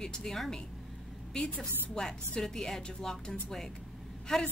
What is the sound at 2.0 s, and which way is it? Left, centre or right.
A woman's voice, centre.